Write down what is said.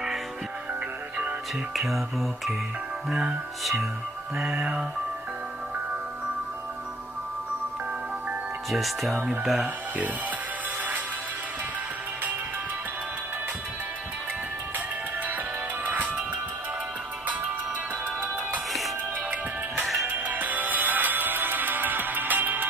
지켜보기는 싫네요. Just tell me about you.